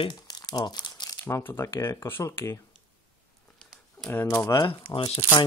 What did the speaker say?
O, mam tu takie koszulki nowe. One się fajnie.